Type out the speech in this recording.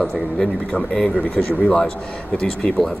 Something, and then you become angry because you realize that these people have